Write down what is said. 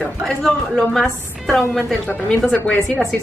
Es lo más traumante del tratamiento, se puede decir, así.